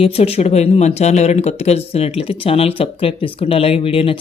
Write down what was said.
Episode చూడబోయింది. మన channel ఎవరైనా కొత్తగా చూస్తున్నట్లయితే ఛానల్ సబ్స్క్రైబ్ చేసుకోండి. అలాగే వీడియో.